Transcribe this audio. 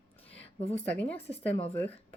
Bo w ustawieniach systemowych.